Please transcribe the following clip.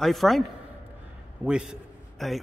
A-frame with a